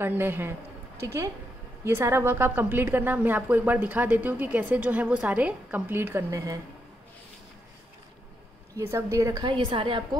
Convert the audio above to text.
करने हैं। ठीक है, ये सारा वर्क आप कंप्लीट करना। मैं आपको एक बार दिखा देती हूँ कि कैसे जो है वो सारे कंप्लीट करने हैं। ये सब दे रखा है, ये सारे आपको।